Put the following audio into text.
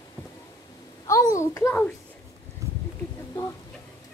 Oh, close. Look at the ball.